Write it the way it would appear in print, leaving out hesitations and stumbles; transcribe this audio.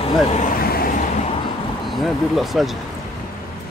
Najbolje. Ne bi bilo svađe.